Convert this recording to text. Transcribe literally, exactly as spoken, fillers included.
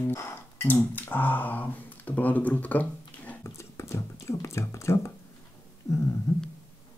Mm. A to byla dobrotka. Ťap, ťap, ťap, ťap, ťap. Mhm.